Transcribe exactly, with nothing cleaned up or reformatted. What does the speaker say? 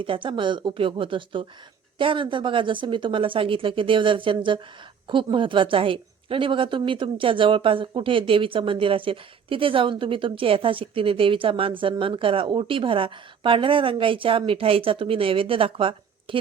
त्याचा म उपयोग होत असतो. त्यानंतर बघा, जसं मी तुम्हाला सांगितलं की देवदर्शन जर खूप महत्त्वाचं आहे. आणि बघा, तुम्ही तुमच्या जवळपास कुठे देवीचं मंदिर असेल तिथे जाऊन तुम्ही तुमच्या यथाशक्तीने देवीचा मान सन्मान करा, ओटी भरा, पांढऱ्या रंगाच्या मिठाईचा तुम्ही नैवेद्य दाखवा.